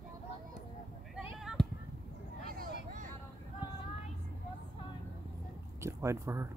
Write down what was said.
Get wide for her.